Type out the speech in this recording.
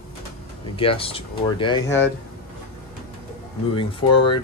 A guest or day head. Moving forward.